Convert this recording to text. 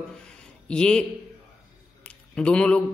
ये दोनों लोग।